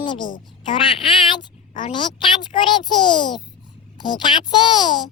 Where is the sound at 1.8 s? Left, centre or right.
Centre.